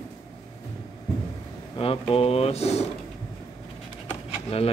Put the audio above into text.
Tapos,